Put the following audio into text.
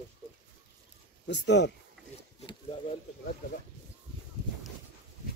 مستر. لا بقى انت تتغدى بقى.